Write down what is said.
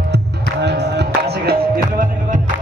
হ্যাঁ, কাছাকাছি।